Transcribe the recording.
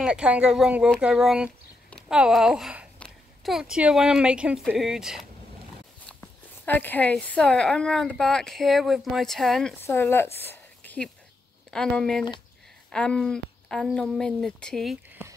That can go wrong will go wrong. Oh well. Talk to you when I'm making food. Okay, so I'm around the back here with my tent, so let's keep anonymity.